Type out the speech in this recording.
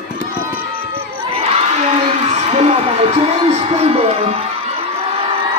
Points Bulacao, change favor.